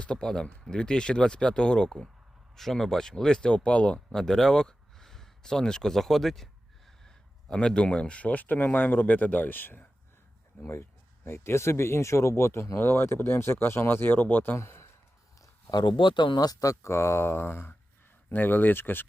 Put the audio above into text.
Листопада 2025 року. Що ми бачимо? Листя опало на деревах, сонечко заходить, а ми думаємо, що ж то ми маємо робити далі. Думаю, знайти собі іншу роботу. Ну, давайте подивимося, яка ж у нас є робота. А робота у нас така. Невеличка.